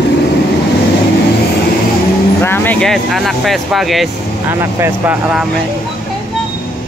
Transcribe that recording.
Rame guys, anak Vespa guys, anak Vespa rame.